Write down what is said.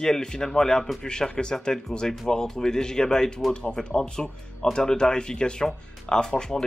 Si elle finalement elle est un peu plus chère que certaines, que vous allez pouvoir retrouver des Gigabyte ou autres en fait en dessous en termes de tarification, ah franchement.